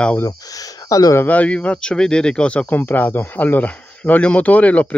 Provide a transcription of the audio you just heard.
Auto. Allora, vi faccio vedere cosa ho comprato. Allora, l'olio motore l'ho preso.